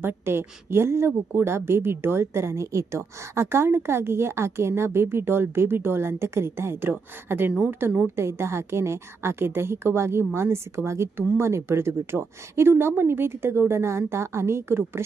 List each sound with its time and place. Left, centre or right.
0.0 s a woman's voice: right
8.2 s a woman's voice: right